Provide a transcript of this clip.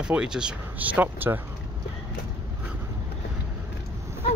I thought he just stopped her.